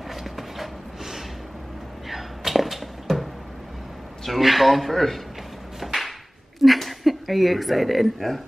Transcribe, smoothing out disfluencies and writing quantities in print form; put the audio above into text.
So who are we calling first? Are you excited? Yeah.